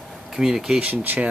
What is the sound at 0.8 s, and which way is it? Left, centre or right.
Speech, right.